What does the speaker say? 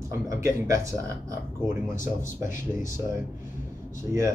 I'm getting better at recording myself, especially. So yeah.